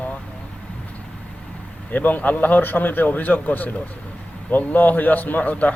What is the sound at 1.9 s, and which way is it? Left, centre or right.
A man's voice, left.